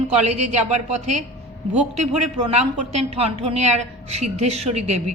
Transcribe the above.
কলেজে যাবার পথে ভক্তি ভরে প্রণাম করতেন ঠনঠনিয়ার সিদ্ধেশ্বরী দেবী।